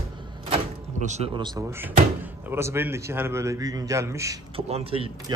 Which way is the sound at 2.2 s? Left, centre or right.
Centre.